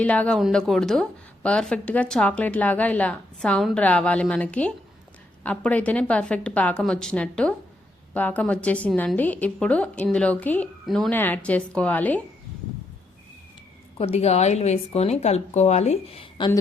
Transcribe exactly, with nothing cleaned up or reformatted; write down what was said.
ఇలాగా ఉండకూడదు, పర్ఫెక్ట్గా చాక్లెట్ లాగా ఇలా సౌండ్ రావాలి మనకి. అప్పుడైతేనే పర్ఫెక్ట్ పాకం వచ్చినట్టు. పాకం వచ్చేసిందండి. ఇప్పుడు ఇందులోకి నూనె యాడ్ చేసుకోవాలి. కొద్దిగా ఆయిల్ వేసుకొని కలుపుకోవాలి. అందులో.